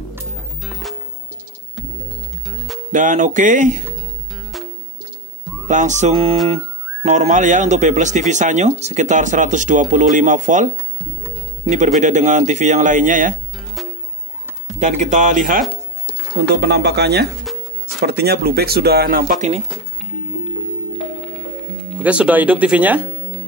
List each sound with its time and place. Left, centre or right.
2.5 s music: centre
2.9 s speech: right
5.7 s fowl: right
6.5 s speech: right
12.0 s speech: right
14.8 s speech: right
16.3 s speech: right
21.9 s speech: centre